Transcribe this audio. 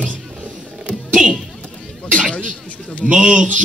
Pom! Crac! Mort.